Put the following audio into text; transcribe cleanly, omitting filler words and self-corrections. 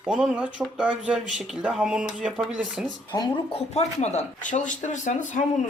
Onunla çok daha güzel bir şekilde hamurunuzu yapabilirsiniz. Hamuru kopartmadan çalıştırırsanız hamurunuz